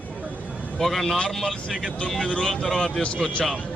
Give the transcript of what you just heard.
ఒక నార్మల్సీకి 9 రోజుల తర్వాత తీసుకొచ్చాం.